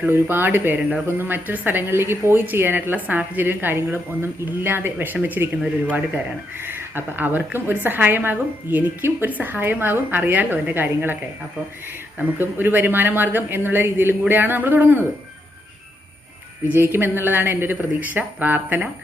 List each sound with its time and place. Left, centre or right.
0.1 s a woman's voice: right
0.8 s speech: centre
1.0 s a woman's voice: right
6.7 s a woman's voice: right
12.4 s a woman's voice: right
16.6 s a woman's voice: right